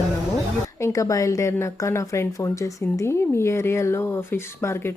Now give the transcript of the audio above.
ఉన్నాము. ఇంకా బయలుదేరినాక నా ఫ్రెండ్ ఫోన్ చేసింది, మీ ఏరియాలో ఫిష్ మార్కెట్.